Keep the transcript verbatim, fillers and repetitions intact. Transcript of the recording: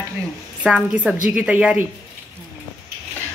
शाम की सब्जी की तैयारी।